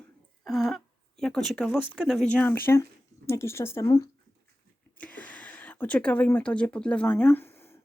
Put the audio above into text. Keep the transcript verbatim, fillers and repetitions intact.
A jako ciekawostkę dowiedziałam się jakiś czas temu o ciekawej metodzie podlewania.